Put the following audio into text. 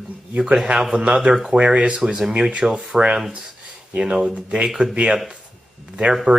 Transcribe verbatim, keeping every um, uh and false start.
You could have another Aquarius who is a mutual friend. You know, they could be at their